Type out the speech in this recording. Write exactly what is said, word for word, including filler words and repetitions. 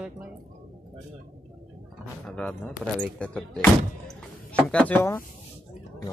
Родной пробег da turibdi. Shumkasi yo'qmi?